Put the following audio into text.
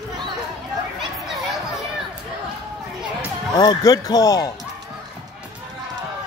Oh, good call.